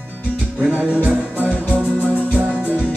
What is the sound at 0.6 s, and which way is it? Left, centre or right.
Music, right.